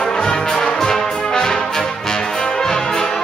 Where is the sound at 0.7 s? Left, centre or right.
Centre.